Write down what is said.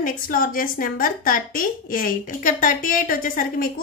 Next largest number 38. ఇక్కడ 38 వచ్చేసరికి మీకు